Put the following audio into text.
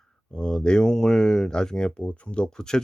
내용을 나중에 뭐 좀 더 구체적으로.